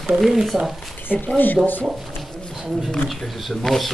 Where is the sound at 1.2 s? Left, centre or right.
Left.